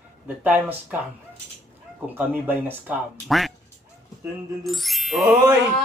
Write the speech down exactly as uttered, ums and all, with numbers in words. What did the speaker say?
The time has come kung kami ba'y na-scam. Dun, dun, dun. Oy!